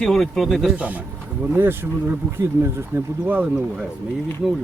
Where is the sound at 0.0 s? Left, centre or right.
Centre.